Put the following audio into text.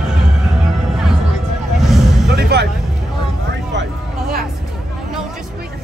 35. 35. No, just wait.